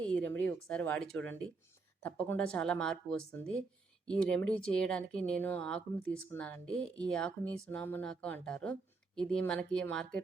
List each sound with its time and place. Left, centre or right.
0.0 s speech: centre